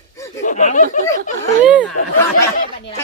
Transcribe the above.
เอา